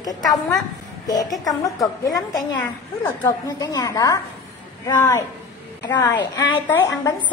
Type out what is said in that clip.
Cái cong á, kẹt cái cong nó cực dữ lắm cả nhà, rất là cực nha cả nhà đó. Rồi, ai tới ăn bánh.